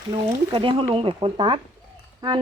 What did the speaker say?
ลุง ก็เดี๋ยวหื้อลุงเป๋นคนตัด